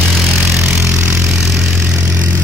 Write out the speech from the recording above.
(no speech)